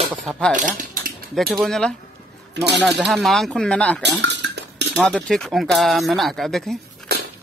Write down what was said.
ᱠᱚ ᱥᱟᱯᱷᱟᱭᱮᱫᱼᱟ᱾ ᱫᱮᱠᱷᱮ ᱵᱚᱱ ᱧᱮᱞᱟ, ᱱᱚᱜᱼᱚᱭ ᱱᱚᱣᱟ ᱡᱟᱦᱟᱸ ᱢᱟᱲᱟᱝ ᱠᱷᱚᱱ ᱢᱮᱱᱟᱜ ᱟᱠᱟᱫᱼᱟ, ᱱᱚᱣᱟ ᱫᱚ ᱴᱷᱤᱠ ᱚᱱᱠᱟ ᱢᱮᱱᱟᱜ ᱟᱠᱟᱫᱼᱟ᱾ ᱫᱮᱠᱷᱮ᱾